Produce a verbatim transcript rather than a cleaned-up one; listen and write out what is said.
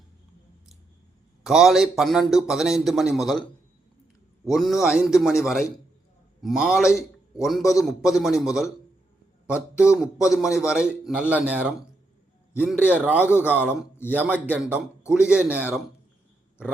காலை பன்னெண்டு பதினைந்து மணி முதல் ஒன்று ஐந்து மணி வரை, மாலை ஒன்பது முப்பது மணி முதல் பத்து முப்பது மணி வரை நல்ல நேரம். இன்றைய ராகு காலம், யமகண்டம், குளிகை நேரம்.